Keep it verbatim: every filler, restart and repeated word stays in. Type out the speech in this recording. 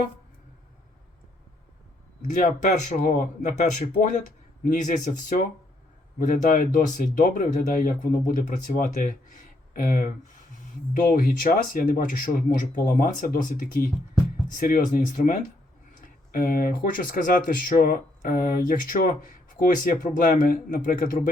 Для першого, на перший погляд, мені здається, все виглядає досить добре, виглядає, як воно буде працювати е, довгий час. Я не бачу, що може поламатися. Досить такий серйозний інструмент. Е, хочу сказати, що е, якщо в когось є проблеми, наприклад, робити.